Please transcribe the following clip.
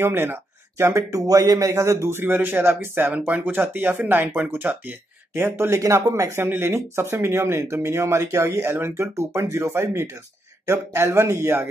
लेना। यहाँ पे 2 आई है, मेरे ख्याल से दूसरी वैल्यू शायद आपकी 7 पॉइंट कुछ आती है या फिर 9 पॉइंट कुछ आती है, ठीक है। तो लेकिन आपको मैक्सिमम नहीं लेनी, सबसे मिनिमम लेनी। तो मिनिमम हमारी क्या होगी, L1 equal 2.05 metres. जब L1 ये आ गया।